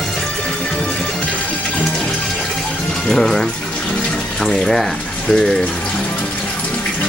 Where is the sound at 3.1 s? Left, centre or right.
Centre.